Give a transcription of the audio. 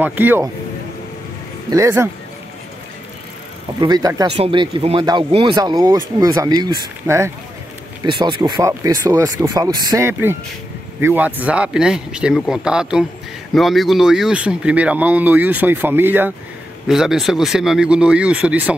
Aqui, ó. Beleza? Aproveitar que tá a sombrinha aqui, vou mandar alguns alôs pros meus amigos, né? Pessoas que eu falo sempre via WhatsApp, né? Este é meu contato. Meu amigo Noilson, em primeira mão, Noilson e família. Deus abençoe você, meu amigo Noilson de São